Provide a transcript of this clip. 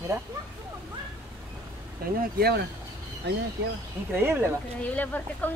Mira. Ahí no se quiebra. Ahí no se quiebra. Increíble, va. Increíble porque con